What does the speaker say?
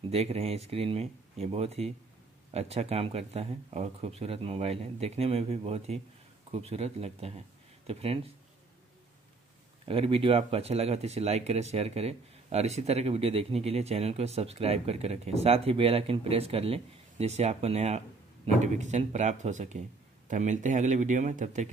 देख रहे हैं स्क्रीन में, ये बहुत ही अच्छा काम करता है और खूबसूरत मोबाइल है, देखने में भी बहुत ही खूबसूरत लगता है। तो फ्रेंड्स, अगर वीडियो आपको अच्छा लगा तो इसे लाइक करें, शेयर करें और इसी तरह के वीडियो देखने के लिए चैनल को सब्सक्राइब करके रखें। साथ ही bell icon press कर लें जिससे आपको नया नोटिफिकेशन प्राप्त हो सके। तो मिलते हैं अगले वीडियो में, तब तक।